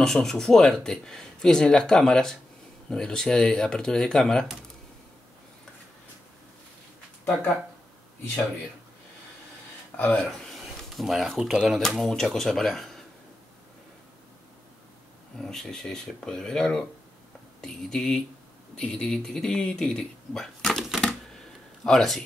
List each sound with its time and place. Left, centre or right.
0.0 s speech: centre
9.9 s speech: left
10.4 s speech: centre
15.3 s speech: centre